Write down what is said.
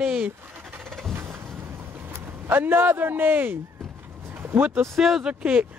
Knee. Another knee with the scissor kick.